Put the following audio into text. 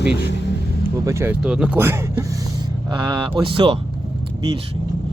Більший. Вибачаюсь, то однакові. Ось о, більший.